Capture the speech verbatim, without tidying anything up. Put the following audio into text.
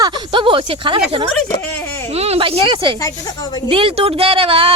তবু হয়েছে, খারাপ হয়েছে না? হুম, ভাঙিয়ে গেছে, দিল টুট গয়ে রে ভাই।